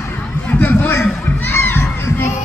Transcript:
Tia el foil.